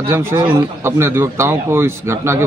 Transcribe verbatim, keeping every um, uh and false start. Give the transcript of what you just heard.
माध्यम से उन अपने अधिवक्ताओं को इस घटना के।